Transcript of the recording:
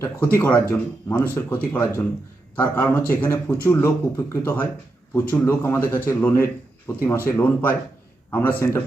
এটা ক্ষতি করার জন্য, মানুষের ক্ষতি করার জন্য। তার কারণ হচ্ছে এখানে প্রচুর লোক উপকৃত হয়, প্রচুর লোক আমাদের কাছে লোনের প্রতি মাসে লোন পায়। আমরা সেন্টার।